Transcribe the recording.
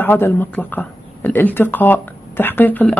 السعادة المطلقة، الالتقاء، تحقيق.